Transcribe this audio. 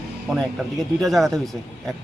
12:45টার দিকে দুইটা জায়গাতে হয়েছে।